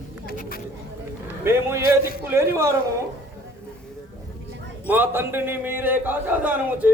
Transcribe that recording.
మేము ఏ దిక్కు లేని వారము. మా తండ్రిని మీరే కాశాదానము.